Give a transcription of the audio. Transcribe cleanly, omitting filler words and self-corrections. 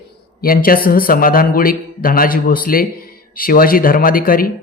यांच्यासह समाधान गुळीक, धनाजी भोसले, शिवाजी धर्माधिकारी.